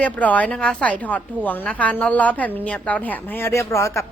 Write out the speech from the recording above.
รียบร้อยนะคะ ใส่ถอดถ่วงนะคะน็อตล้อแผ่นมิเนียมเราแถมให้เรียบร้อยกับ